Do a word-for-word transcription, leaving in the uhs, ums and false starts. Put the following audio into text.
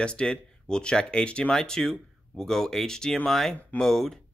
Just did. We'll check H D M I two. We'll go H D M I mode.